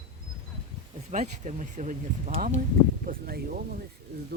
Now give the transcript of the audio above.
Ось бачите, ми сьогодні з вами познайомились з